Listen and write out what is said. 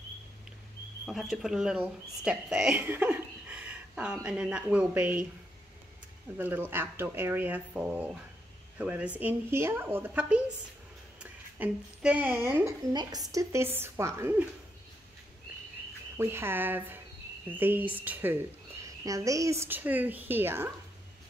I'll have to put a little step there. And then that will be the little outdoor area for whoever's in here or the puppies. And then next to this one, we have these two. Now these two here